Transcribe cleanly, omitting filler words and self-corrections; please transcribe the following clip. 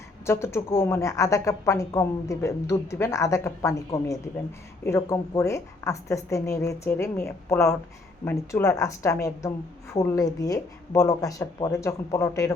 যতটুকু মানে আধা কাপ পানি কম দিবেন, দুধ দিবেন, আধা কাপ পানি কমিয়ে দিবেন। এরকম করে আস্তে আস্তে নেড়ে চেড়ে পোলাও মানে চুলার আঁচটা আমি একদম ফুলে দিয়ে বলক আসার পরে যখন পোলাওটা এরকম।